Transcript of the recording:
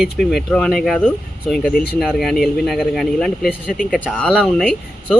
Metro అనే కాదు, so ఇంకా దిల్సుఖ్నగర్ కానీ ఎల్బీ నగర్ కానీ ఇలాంటి ప్లేసెస్ అయితే ఇంకా చాలా ఉన్నాయి. సో